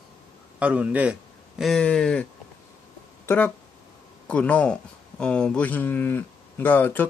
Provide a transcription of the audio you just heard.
あるんで、トラックの部品がちょっ